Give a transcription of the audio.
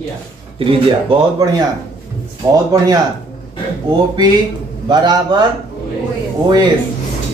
त्रिज्या। बहुत बढ़िया, बहुत बढ़िया। OP बराबर OS।